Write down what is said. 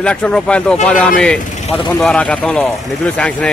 లక్షల రూపాయలతో ఉపాధి హామీ పథకం ద్వారా గతంలో నిధులు శాంక్షన్.